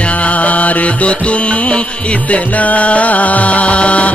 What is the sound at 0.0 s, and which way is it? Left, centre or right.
Music, left.